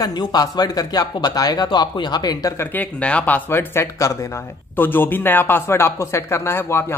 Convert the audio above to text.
New password करके आपको बताएगा, तो आपको यहाँ पे एंटर करके एक नया पासवर्ड सेट कर देना है। तो जो भी नया पासवर्ड आपको सेट करना है वो आप यहाँ।